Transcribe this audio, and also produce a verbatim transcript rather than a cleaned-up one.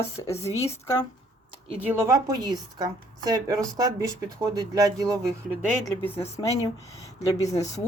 Звістка і ділова поїздка. Це розклад більш підходить для ділових людей, для бізнесменів, для бізнес.